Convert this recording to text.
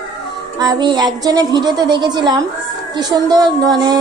আমি একজনের ভিডিওতে দেখেছিলাম কি সুন্দর মানে।